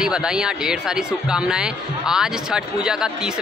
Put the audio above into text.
बधाइयाँ, ढेर सारी शुभकामनाएं। आज छठ पूजा का तीसरा।